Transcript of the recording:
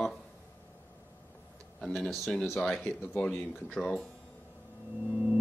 And then as soon as I hit the volume control,